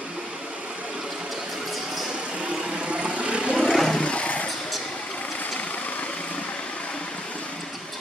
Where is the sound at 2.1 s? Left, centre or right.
Right.